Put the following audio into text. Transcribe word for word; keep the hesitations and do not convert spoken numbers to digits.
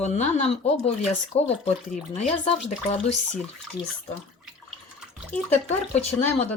Вона нам обов'язково потрібна. Я завжди кладу сіль в тісто. І тепер починаємо.